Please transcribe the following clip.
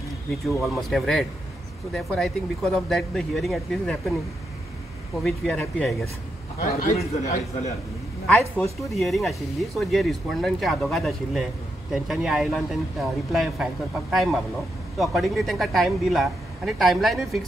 Which you all must have read. So therefore, I think because of that the hearing at least is happening, for which we are happy, I guess. Argument जाले आयज, जाले argument? आयज फर्स्टूच hearing आशिल्ली. सो जे रिस्पॉन्डंटचे आदोगाद आशिल्ले तेंच्यांनी आयलो आनी तेंणी reply file करपाक टायम मागलो. सो अकॉर्डिंगली तांकां टायम दिला आनी टायमलायनूय फिक्स.